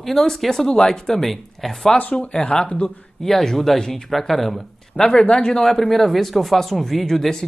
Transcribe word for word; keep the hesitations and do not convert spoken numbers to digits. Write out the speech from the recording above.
E não esqueça do like também. É fácil, é rápido e ajuda a gente pra caramba. Na verdade, não é a primeira vez que eu faço um vídeo desse.